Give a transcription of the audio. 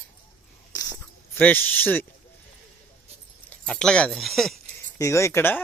Fresh. అట్లా కాదే, ఇదిగో ఇక్కడ.